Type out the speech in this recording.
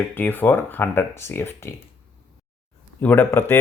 For 100 CFT. ഇവിടെ പ്രത്യേക.